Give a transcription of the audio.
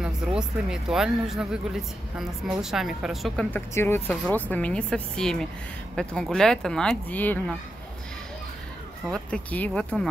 Взрослыми. Этуаль нужно выгулить. Она с малышами хорошо контактирует, со взрослыми не со всеми. Поэтому гуляет она отдельно. Вот такие вот у нас.